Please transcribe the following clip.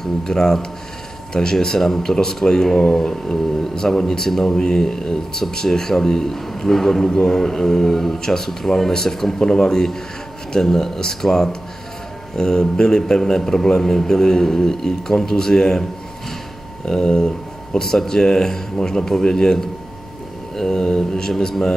Grát, takže se nám to rozklejilo, zawodnicy nowi, co przyjechali, długo, długo czasu trwało, než se wkomponowali w ten skład. Byly pewne problemy, byly i kontuzje. W podstacie można powiedzieć, że my jsme